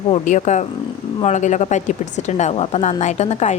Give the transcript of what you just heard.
പൊടിയൊക്കെ മുളകിലൊക്കെ പറ്റി പിടിച്ചിട്ടുണ്ടാവും. അപ്പോൾ നന്നായിട്ടൊന്ന്